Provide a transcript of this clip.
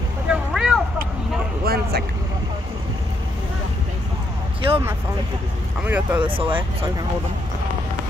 But they're real fucking. 1 second. Kill my phone. I'm gonna go throw this away so I can hold them.